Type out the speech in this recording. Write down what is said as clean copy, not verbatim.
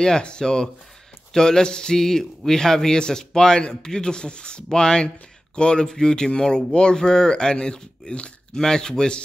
Yeah, so let's see. We have here a spine, a beautiful spine, Call of Duty Modern Warfare, and it's matched with.